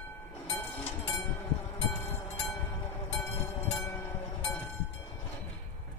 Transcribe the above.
(no speech)